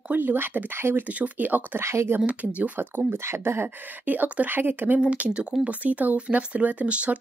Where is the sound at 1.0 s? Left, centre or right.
Right.